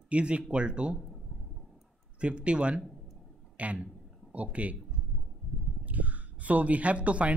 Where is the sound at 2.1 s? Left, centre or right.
Right.